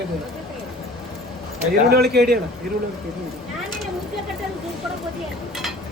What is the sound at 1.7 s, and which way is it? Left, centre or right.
Speech, right.